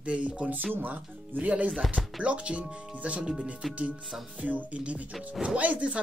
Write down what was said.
the consumer, you realize that blockchain is actually benefiting some few individuals. So why is this